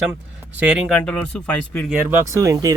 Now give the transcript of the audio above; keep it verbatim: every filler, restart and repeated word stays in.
Steering controllers, five speed gear box, interior.